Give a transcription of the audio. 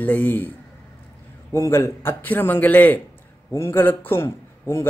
உங்கள் அக்கிரமங்களே உங்களுக்கும் உங்கள்.